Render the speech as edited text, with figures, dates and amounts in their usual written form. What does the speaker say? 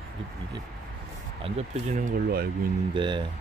이게 안 잡혀지는 걸로 알고 있는데.